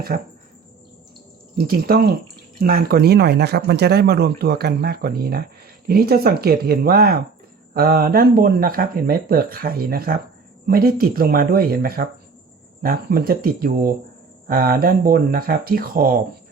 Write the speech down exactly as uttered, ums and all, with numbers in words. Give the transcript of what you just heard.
ครับ จริงๆต้องนานกว่านี้หน่อยนะครับ มันจะได้มารวมตัวกันมากกว่านี้นะ ทีนี้จะสังเกตเห็นว่า ด้านบนนะครับ เห็นไหมเปลือกไข่นะครับ ไม่ได้ติดลงมาด้วยเห็นไหมครับ นะมันจะติดอยู่ ด้านบนนะครับที่ขอบ